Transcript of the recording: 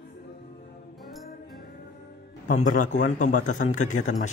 Pemberlakuan pembatasan kegiatan masyarakat.